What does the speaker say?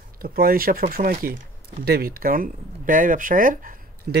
তো ক্রয় হিসাব সবসময় কি ডেবিট, কারণ ব্যয় ব্যবসায়ের।